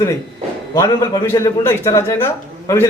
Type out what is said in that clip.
Ward member permission లేకుండా ఇష్టరాజ్యంగా permission.